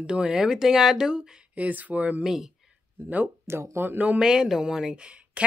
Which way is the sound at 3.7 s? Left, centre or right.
Right.